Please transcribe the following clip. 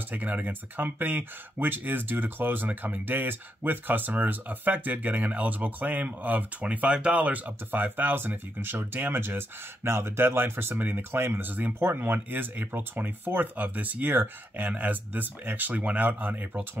Taken out against the company, which is due to close in the coming days, with customers affected getting an eligible claim of $25 up to $5,000 if you can show damages. Now, the deadline for submitting the claim, and this is the important one, is April 24th of this year. And as this actually went out on April